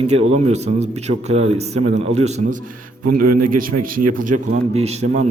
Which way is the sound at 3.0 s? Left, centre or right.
Right.